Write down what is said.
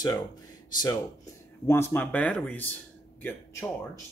So once my batteries get charged,